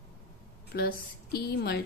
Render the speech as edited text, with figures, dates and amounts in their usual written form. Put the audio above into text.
plus E.